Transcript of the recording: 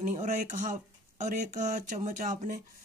और 1 चम्मच आपने।